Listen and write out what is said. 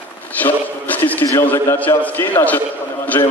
Śląski Związek Narciarski na czele z panem Andrzejem.